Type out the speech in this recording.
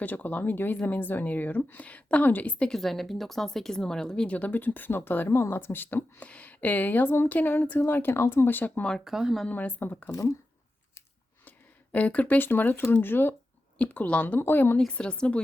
Çıkacak olan videoyu izlemenizi öneriyorum. Daha önce istek üzerine 1098 numaralı videoda bütün püf noktalarımı anlatmıştım. Yazmamın kenarını tığlarken Altınbaşak marka, hemen numarasına bakalım. 45 numara turuncu ip kullandım. Oyamın ilk sırasını bu